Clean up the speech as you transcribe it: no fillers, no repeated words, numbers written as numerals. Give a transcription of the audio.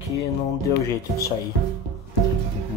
Que não deu jeito de sair.